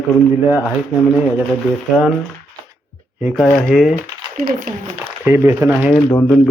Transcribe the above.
करून दिल्या आहेच नाही म्हणे. याच्यात आहे बेसन. हे काय आहे? हे बेसन. हे बेसन आहे दोन दोन.